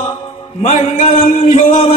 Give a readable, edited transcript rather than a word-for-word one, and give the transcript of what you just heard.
मंगलम.